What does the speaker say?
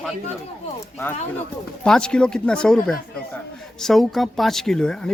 5 kilo कितना? 100 रुपया. 100 का 5 किलो आहे. आणि.